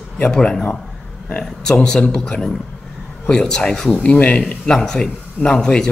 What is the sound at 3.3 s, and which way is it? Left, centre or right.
Speech, centre.